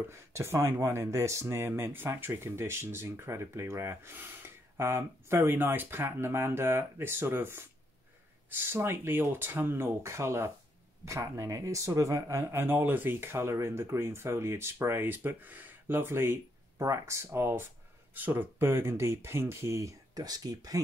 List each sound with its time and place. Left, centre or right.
0.1 s speech: right